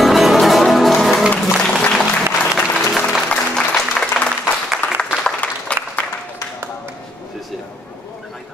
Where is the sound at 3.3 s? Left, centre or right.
Left.